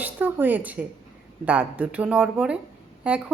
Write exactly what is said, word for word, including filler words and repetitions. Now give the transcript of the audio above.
তো হয়েছে, দাঁত দুটো নড়বড়ে এখন।